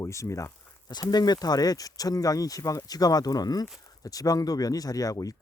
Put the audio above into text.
있습니다. 300m 아래에 주천강이 휘감아 도는 지방도변이 자리하고 있고.